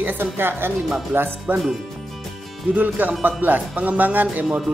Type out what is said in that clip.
SMKN 15 Bandung. Judul ke-14, Pengembangan e-modul.